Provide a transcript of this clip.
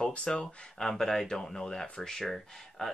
Hope so, but I don't know that for sure.